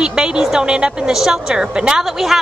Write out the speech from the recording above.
Babies don't end up in the shelter. But now that we have